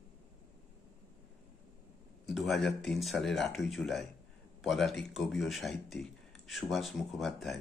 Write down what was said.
2003 সালের 8ই জুলাই পদাতিক কবি ও সাহিত্যিক সুভাষ মুখোপাধ্যায়।